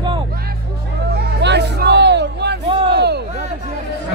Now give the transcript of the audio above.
Once more, once more.